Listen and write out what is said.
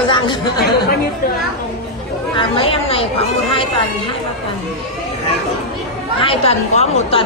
Răng. Bao nhiêu tuần? À, mấy em này khoảng 1-2 tuần, 2-3 tuần. 2 tuần có 1 tuần.